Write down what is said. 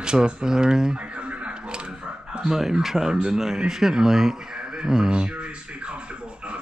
What's up with everything? I might even try tonight. It's getting late. I don't know.